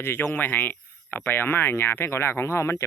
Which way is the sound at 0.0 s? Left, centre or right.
Left.